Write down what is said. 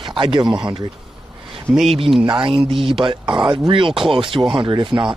I'd give them 100. Maybe 90, but real close to 100 if not.